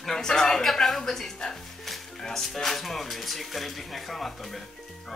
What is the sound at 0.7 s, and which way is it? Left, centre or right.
Speech, centre.